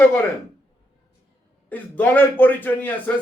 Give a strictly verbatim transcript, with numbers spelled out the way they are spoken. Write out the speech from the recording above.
করেন। এই দলের পরিচয় নিয়ে।